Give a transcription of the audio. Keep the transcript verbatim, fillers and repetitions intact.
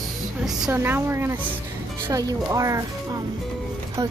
So now we're gonna show you our um, hotel.